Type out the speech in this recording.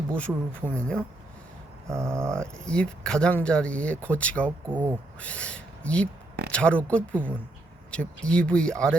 모습을 보면요, 잎 가장자리에 거치가 없고 잎 자루 끝부분, 즉 잎의 아래.